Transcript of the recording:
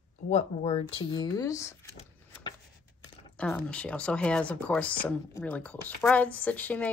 what word to use. She also has, of course, some really cool spreads that she made.